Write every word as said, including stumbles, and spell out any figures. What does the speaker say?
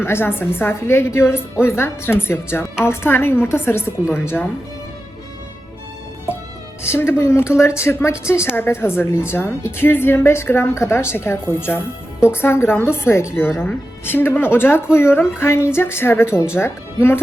Ajansa misafirliğe gidiyoruz. O yüzden tiramisu yapacağım. altı tane yumurta sarısı kullanacağım. Şimdi bu yumurtaları çırpmak için şerbet hazırlayacağım. iki yüz yirmi beş gram kadar şeker koyacağım. doksan gram da su ekliyorum. Şimdi bunu ocağa koyuyorum. Kaynayacak, şerbet olacak. Yumurta